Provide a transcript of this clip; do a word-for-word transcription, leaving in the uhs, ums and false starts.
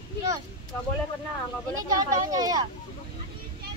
Terus. Nggak boleh kena, nggak boleh Ini kena kayu. contohnya ya.